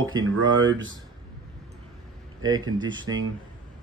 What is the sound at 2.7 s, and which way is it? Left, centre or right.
Speech, centre.